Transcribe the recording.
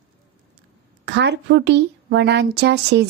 खारफुटी वनांच्या शेजारी.